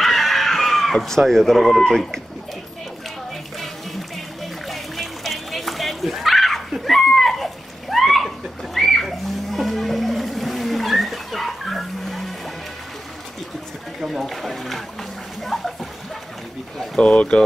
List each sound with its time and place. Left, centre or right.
0.0 s chicken: centre
0.9 s speech: centre
4.6 s dog: centre
8.7 s music: centre
14.0 s speech: centre
15.4 s a sound: centre
17.0 s speech: left